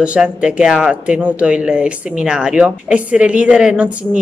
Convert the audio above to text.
Docente che ha tenuto il seminario, essere leader non significa